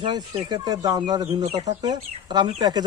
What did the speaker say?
হয় সেক্ষেত্রে দাম দরের ভিন্নতা থাকবে। আর আমি প্যাকেজ।